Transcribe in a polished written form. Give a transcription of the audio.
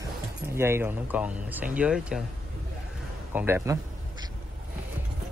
Dây rồi nó còn sáng giới hết trơn, còn đẹp lắm.